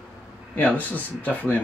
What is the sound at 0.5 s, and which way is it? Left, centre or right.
Speech, left.